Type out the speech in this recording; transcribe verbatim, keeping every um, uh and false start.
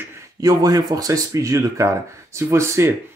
E eu vou reforçar esse pedido, cara. Se você